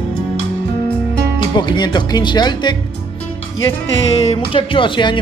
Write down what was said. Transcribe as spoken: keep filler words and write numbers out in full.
Tipo quinientos quince Altec. Y este muchacho hace años.